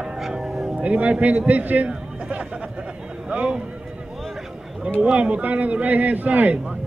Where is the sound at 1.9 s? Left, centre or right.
Right.